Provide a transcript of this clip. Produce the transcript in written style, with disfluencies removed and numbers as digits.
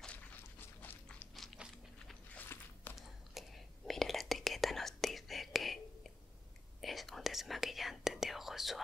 Mira, la etiqueta nos dice que es un desmaquillante de ojos.